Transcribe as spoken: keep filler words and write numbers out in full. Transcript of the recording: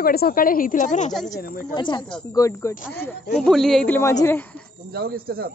କୁଆଡ଼େ ସକାଳେ ହେଇଥିଲା ପରା। ଆଚ୍ଛା, ଗୁଡ୍ ଗୁଡ୍। ମୁଁ ଭୁଲି ଯାଇଥିଲି ମଝିରେ। तुम जाओगे इसके साथ?